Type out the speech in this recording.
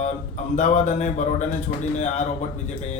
અમદાવાદ અને બરોડાને છોડીને આ રોબોટ બીજે કંઈ.